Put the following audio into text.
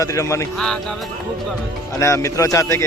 રમવાની? હા, ગમે તો, ખૂબ ગમે. અને મિત્રો સાથે કે?